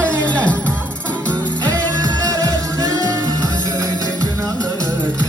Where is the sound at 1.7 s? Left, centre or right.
Right.